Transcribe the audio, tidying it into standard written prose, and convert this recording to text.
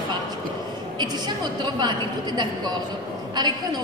Facile. E ci siamo trovati tutti d'accordo a riconoscere.